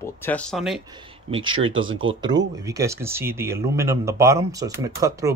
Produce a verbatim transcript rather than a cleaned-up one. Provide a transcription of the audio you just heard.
Tests on it, make sure it doesn't go through. If you guys can see the aluminum in the bottom, so it's gonna cut through.